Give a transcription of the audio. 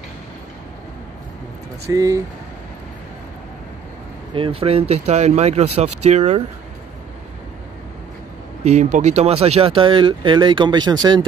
Muestra así. Enfrente está el Microsoft Theater. Y un poquito más allá está el LA Convention Center.